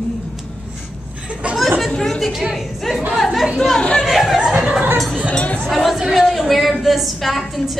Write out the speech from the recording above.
I've always been pretty curious. Next one, next one. I wasn't really aware of this fact until.